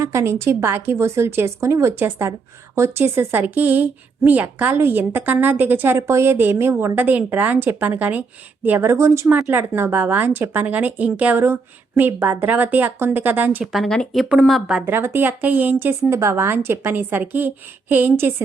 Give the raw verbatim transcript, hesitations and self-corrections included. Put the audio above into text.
అక్కడి నుంచి బాకీ వసూలు చేసుకుని వచ్చేస్తాడు. వచ్చేసేసరికి మీ అక్కాళ్ళు ఎంతకన్నా దిగజారిపోయేది ఏమీ ఉండదేంట్రా అని చెప్పాను. కానీ ఎవరి గురించి మాట్లాడుతున్నావు బావా అని చెప్పాను. కానీ ఇంకెవరు, మీ భద్రావతి అక్క ఉంది కదా అని చెప్పాను. కానీ ఇప్పుడు మా భద్రావతి అక్క ఏం చేసింది బావా అని చెప్పనేసరికి ఏం చేసింది?